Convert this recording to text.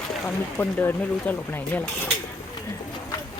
ตอนนี้คนเดินไม่รู้จะหลบไหนเนี่ยแหละ